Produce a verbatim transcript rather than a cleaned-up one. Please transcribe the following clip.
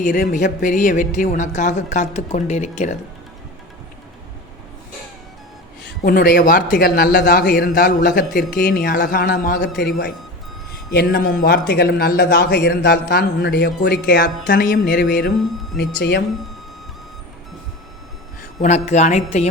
இரு. மிகப்பெரிய வெற்றி உனக்காக காத்து கொண்டிருக்கிறது. உன்னுடைய வார்த்தைகள் நல்லதாக இருந்தால் உலகத்திற்கே நீ அழகானமாக தெரிவாய். எண்ணமும் வார்த்தைகளும் நல்லதாக இருந்தால்தான் உன்னுடைய கோரிக்கை அத்தனையும் நிறைவேறும். நிச்சயம் உனக்கு அனைத்தையும்.